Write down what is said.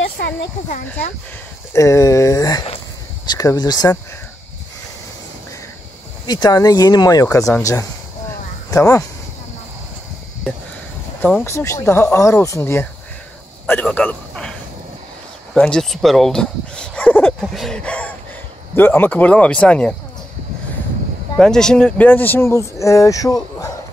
Sen ne kazanacağım? Çıkabilirsen bir tane yeni mayo kazanacaksın. Tamam. Tamam kızım, işte daha ağır olsun diye. Hadi bakalım. Bence süper oldu. Dur ama kıpırdama bir saniye. Bence şimdi bu şu.